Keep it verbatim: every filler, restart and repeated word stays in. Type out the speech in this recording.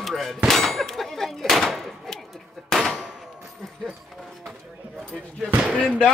Red. And then you put it pink. It's just thinned out.